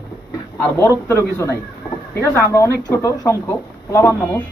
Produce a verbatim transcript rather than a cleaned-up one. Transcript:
আর বড়ত্বেরও কিছু নাই, ঠিক আছে? আমরা অনেক ছোট সংখ্যক প্লাবান মানুষ।